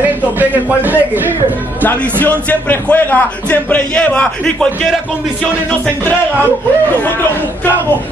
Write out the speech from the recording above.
Talento, pegue cual pegue. La visión siempre juega, siempre lleva, y cualquiera con visiones nos entrega. Nosotros buscamos.